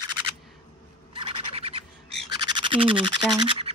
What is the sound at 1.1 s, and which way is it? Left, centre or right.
Bird, centre.